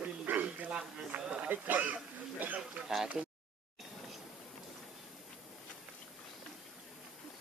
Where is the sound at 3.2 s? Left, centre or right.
Centre.